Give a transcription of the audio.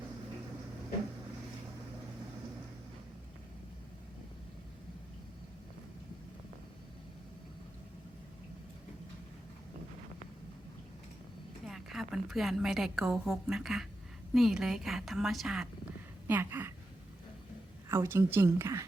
เนี่ยค่ะเพื่อนๆไม่ได้โกหกนะคะ นี่เลยค่ะ ธรรมชาติ เนี่ยค่ะ เอาจริง ๆ ค่ะ